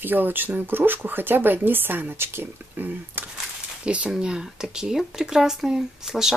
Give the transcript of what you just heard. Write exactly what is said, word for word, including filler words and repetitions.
В елочную игрушку хотя бы одни саночки. Есть у меня такие прекрасные с лошадками.